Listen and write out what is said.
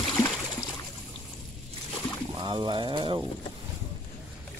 มาแล้ว